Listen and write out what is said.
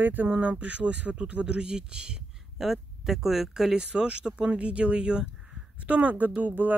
Поэтому нам пришлось вот тут водрузить вот такое колесо, чтобы он видел ее. В том году была